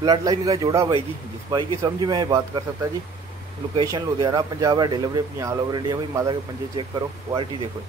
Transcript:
Blood line का जोड़ा भाई जी, जिस भाई की समझ में बात कर सकता है जी। लोकेशन लुधियाना पंजाब है, डिलीवरी अपनी ऑल ओवर इंडिया। भाई माता के पंजे चेक करो, क्वालिटी देखो।